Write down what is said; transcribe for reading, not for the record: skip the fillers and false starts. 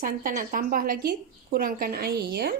Santan nak tambah lagi, kurangkan air ya.